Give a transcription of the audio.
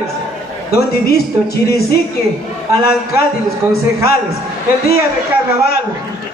Donde he visto Chirisique al alcalde y los concejales el día de carnaval.